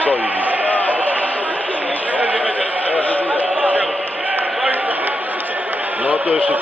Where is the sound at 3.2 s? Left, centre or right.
Right.